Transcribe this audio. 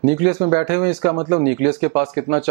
nucleus में बैठे हुए हैं, इसका मतलब न्यूक्लियस के पास कितना